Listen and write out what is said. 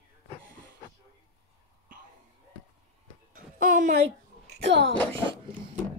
Oh my gosh.